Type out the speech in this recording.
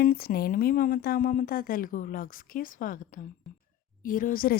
Friends, నేను మీ మమత, మమతా తెలుగు వ్లాగ్స్కి స్వాగతం. ఈరోజు.